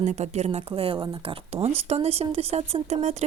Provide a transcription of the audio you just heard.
Папір наклеїла на картон 100 на 70 см.